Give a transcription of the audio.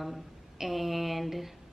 And